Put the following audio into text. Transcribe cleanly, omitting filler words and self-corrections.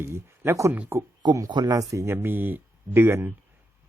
และคนกลุ่มคนราศีเนี่ยมีเดือน